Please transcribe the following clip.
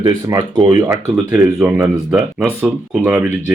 D-Smart Go'yu akıllı televizyonlarınızda nasıl kullanabileceğinizi.